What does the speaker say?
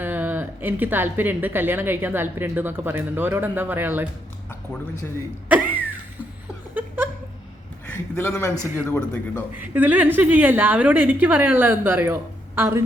എനിക്ക് താല്പര്യമുണ്ട്, കല്യാണം കഴിക്കാൻ താല്പര്യമുണ്ട് എന്നൊക്കെ പറയുന്നുണ്ട്. ഓരോട് എന്താ പറയാനുള്ളത്? അക്കൗണ്ട് മെൻഷൻ ചെയ്യും. ഇതിലൊന്ന് മെൻഷൻ ചെയ്ത് കൊടുത്തേക്ക് കേട്ടോ. ഇതിൽ മെൻഷൻ ചെയ്യല്ല. അവരോട് എനിക്ക് പറയാനുള്ളത് എന്താ അറിയോ?